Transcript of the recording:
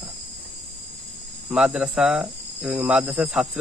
মাদ্রাসা এবং মাদ্রাসার ছাত্র।